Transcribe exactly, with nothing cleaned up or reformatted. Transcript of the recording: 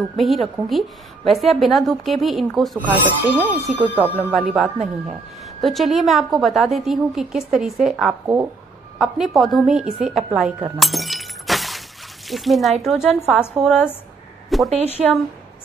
धूप में ही रखूंगी। वैसे आप बिना धूप के भी इनको सुखा सकते हैं, ऐसी कोई प्रॉब्लम वाली बात नहीं है। तो चलिए मैं आपको बता देती हूँ कि किस तरीके से आपको अपने पौधों में इसे अप्लाई करना है। इसमें nitrogen, phosphorus, potassium.